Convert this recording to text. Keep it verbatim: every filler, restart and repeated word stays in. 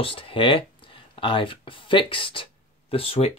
Just here, I've fixed the switch.